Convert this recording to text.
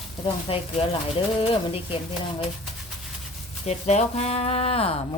บ่ต้องใส่เกลือหลายเด้อ มันสิเค็มพี่น้องเอ้ย เสร็จแล้วค่ะ